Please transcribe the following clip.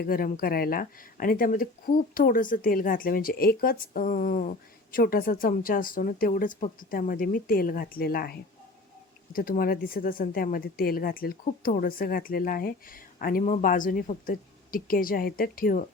गरम करायला आणि त्यामध्ये खूप थोडंसं तेल घातलं, म्हणजे एकच छोटासा चमचा असतो ना तेवढंच फक्त त्यामध्ये मी तेल घातलेलं आहे. इथं तुम्हाला दिसत असेल त्यामध्ये तेल घातलेलं, खूप थोडंसं घातलेलं आहे. आणि मग बाजूने फक्त टिक्क्या ज्या आहेत त्या.